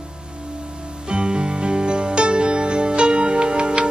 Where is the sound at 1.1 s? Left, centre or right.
Right.